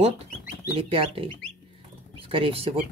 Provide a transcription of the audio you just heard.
Год или пятый, скорее всего,